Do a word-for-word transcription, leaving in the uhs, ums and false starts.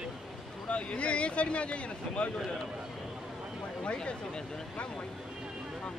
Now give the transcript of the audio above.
थोड़ा ये ये साइड में आ जाइए ना सर। इमर्ज हो जाएगा। वाइट है sir, ma'am white.